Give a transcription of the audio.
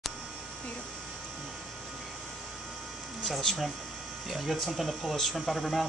Is that a shrimp? Yeah. Can you get something to pull a shrimp out of her mouth?